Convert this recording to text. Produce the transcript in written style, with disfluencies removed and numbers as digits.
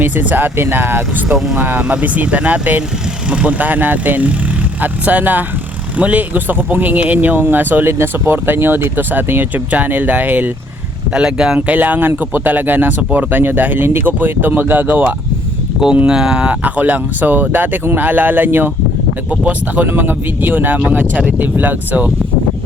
Message sa atin na gustong mabisita natin, mapuntahan natin. At sana muli gusto ko pong hingiin yung solid na suporta nyo dito sa ating YouTube channel dahil talagang kailangan ko po talaga ng suporta nyo dahil hindi ko po ito magagawa kung ako lang. So dati kung naalala nyo, nagpo-post ako ng mga video na mga charity vlog. So